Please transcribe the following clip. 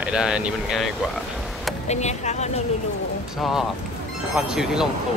ได้อันนี้มันง่ายกว่า เป็นไงคะฮอนโนลูลู ชอบความชิลที่ลงตัว